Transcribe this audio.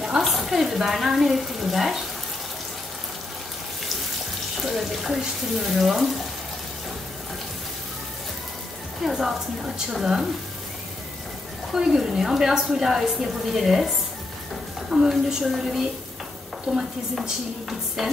Az karabiber, nane ve pul biber. Şöyle karıştırıyorum. Biraz altını açalım. Koyu görünüyor. Biraz su ilavesi yapabiliriz. Ama önce şöyle bir domatesin çiğliği gitsin.